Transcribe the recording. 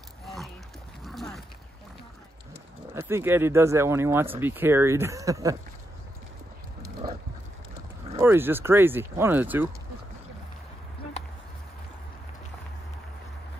Eddie, come on. I think Eddie does that when he wants to be carried. Or he's just crazy. One of the two.